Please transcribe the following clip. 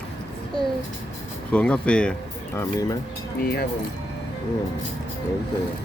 สวนกาแฟ มีไหม มีครับผม สวนกาแฟ